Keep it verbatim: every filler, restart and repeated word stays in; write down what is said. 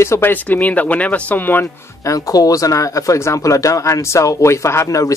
This will basically mean that whenever someone um, calls and I, for example, I don't answer, or if I have no